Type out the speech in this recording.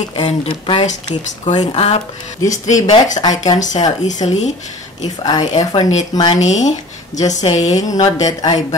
And the price keeps going up. These three bags I can sell easily if I ever need money. Just saying, not that I